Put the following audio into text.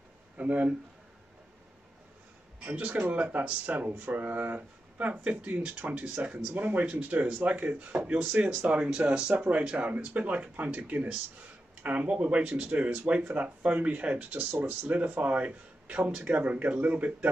And then I'm just going to let that settle for about 15 to 20 seconds. And what I'm waiting to do is, you'll see it starting to separate out, and it's a bit like a pint of Guinness. And what we're waiting to do is wait for that foamy head to just sort of solidify, come together and get a little bit